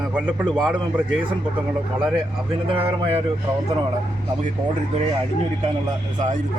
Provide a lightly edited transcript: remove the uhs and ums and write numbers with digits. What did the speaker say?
Kollappally ward member Jason Puthenkulam വളരെ അഭിനന്ദനകരമായ ഒരു പ്രവർത്തനമാണ് നമുക്ക് ഈ കോടതി ഇതുവരെ അഴിഞ്ഞൊരുക്കാനുള്ള സാഹചര്യം.